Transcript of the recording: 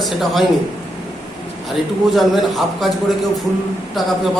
সেটা হয়নি। আর এটুকুও জানবেন, হাফ কাজ করে কেউ ফুল টাকা।